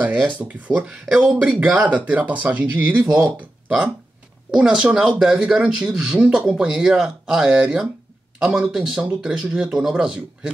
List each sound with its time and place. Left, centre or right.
0.4 s speech: centre